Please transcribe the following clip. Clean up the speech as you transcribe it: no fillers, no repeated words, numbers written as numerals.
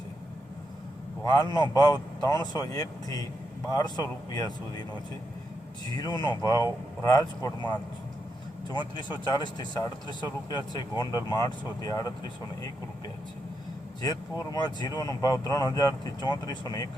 વાલનો ભાવ 301થી 1200 રૂપિયા સુધીનો છે. જીરુનો ભાવ રાજકોટમાં 3440થી 3700 રૂપિયા છે. ગોંડલમાં 800થી 3801 રૂપિયા છે. જેતપુરમાં જીરુનો ભાવ 3000થી 3401.